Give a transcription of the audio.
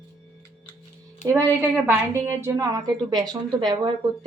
এবার এটাকে বাইন্ডিংয়ের জন্য আমাকে একটু বেসন তো ব্যবহার করতে।